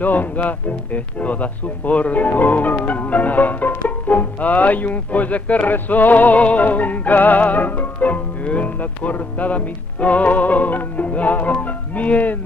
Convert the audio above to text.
Milonga es toda su fortuna. Hay un fuelle que rezonga en la cortada mistonga.